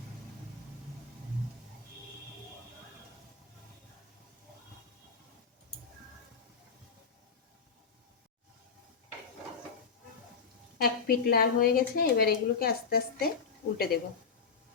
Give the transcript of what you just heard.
এক পিঠ লাল হয়ে গেছে, এবার এগুলোকে আস্তে আস্তে উল্টে দেব।